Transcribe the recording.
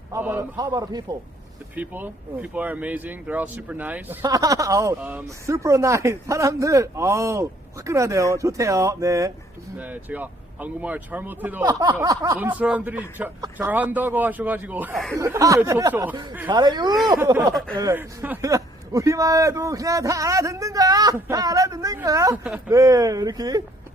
How about people? The people are amazing. They're all super nice. 아우, super nice. 사람들, 아우, 화끈하대요. 좋대요. 네. 네, 제가 한국말 잘 못해도 본 사람들이 잘한다고 하셔가지고 좋죠. 잘해요! 네. 우리말도 그냥 다 알아듣는 거야! 다 알아듣는 거야! 네, 이렇게.